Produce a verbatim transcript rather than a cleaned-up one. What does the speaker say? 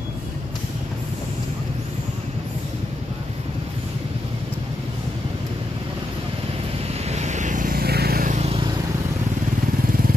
(no speech)